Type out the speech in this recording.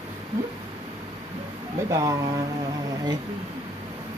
บ๊ายบาย